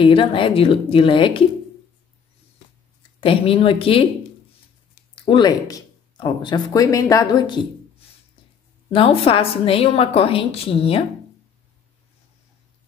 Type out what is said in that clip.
Né, de leque. Termino aqui o leque. Ó, já ficou emendado aqui. Não faço nenhuma correntinha.